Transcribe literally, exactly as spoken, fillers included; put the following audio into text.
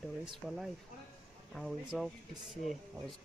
The race for life and resolved this year I was.